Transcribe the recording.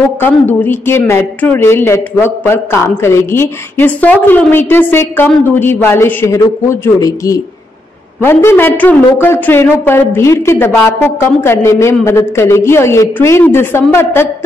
कम दूरी के metro rail network पर काम करेगी। ये 100 किलोमीटर से कम दूरी वाले शहरों को जोड़ेगी। वंदे मेट्रो लोकल ट्रेनों पर भीड़ के दबाव को कम करने में मदद करेगी और ये ट्रेन दिसंबर तक।